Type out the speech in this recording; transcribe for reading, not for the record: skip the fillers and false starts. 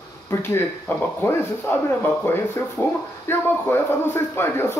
Porque a maconha, você sabe, né? A maconha você fuma e a maconha faz você expandir a sua